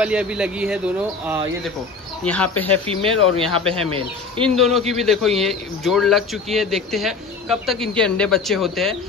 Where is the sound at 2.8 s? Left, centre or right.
Centre.